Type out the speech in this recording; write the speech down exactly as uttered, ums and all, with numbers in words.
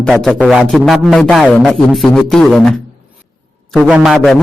ตจักรวาลที่นับไม่ได้เลยนะ infinity เลยนะ อุปมาแบบ